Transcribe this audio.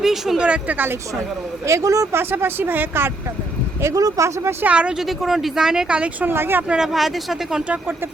খুবই সুন্দর একটা কালেকশন। এগুলোর পাশাপাশি ভাইয়া কার্ডটা দেন। এগুলোর পাশাপাশি আরও যদি কোনো ডিজাইনের কালেকশন লাগে আপনারা ভাইয়াদের সাথে কন্ট্যাক্ট করতে।